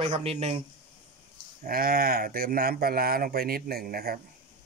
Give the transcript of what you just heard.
ไปครับนิดนึง เติมน้ำปลาร้าลงไปนิดหนึ่งนะครับ